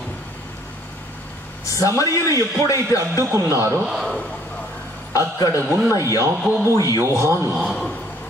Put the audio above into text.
సమరయులు ఎప్పుడైతే అడ్డుకున్నారో అక్కడ ఉన్న యాకోబు, యోహాను.